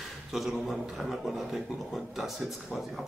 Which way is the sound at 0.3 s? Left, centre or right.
Centre.